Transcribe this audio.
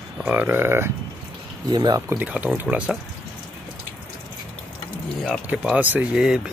और ये मैं आपको दिखाता हूँ थोड़ा सा। ये आपके पास ये।